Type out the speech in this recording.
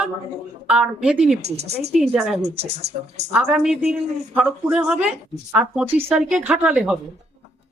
আর মেদিনীপুর, এই তিন জায়গায় হচ্ছে। আগামী দিন খড়গপুরে হবে আর 25 তারিখে ঘাটালে হবে।